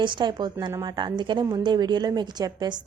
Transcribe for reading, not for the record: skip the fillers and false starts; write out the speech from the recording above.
Waste అయిపోతుంది అనమాట. అందుకనే ముందే వీడియోలో మీకు చెప్పేస్తాను.